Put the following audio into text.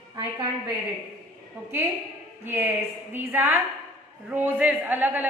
I can't bear it. Okay? Yes, these are roses. अलग अलग।